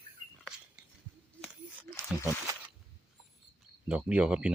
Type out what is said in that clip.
นี่ครับ ดอกเดียวครับพี่น้อง